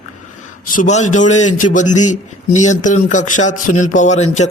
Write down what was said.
सुभाष ढवळे यांची बदली नियंत्रण कक्षात सुनील पवार यांच्या.